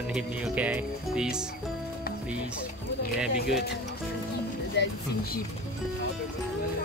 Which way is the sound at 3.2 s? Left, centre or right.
Centre.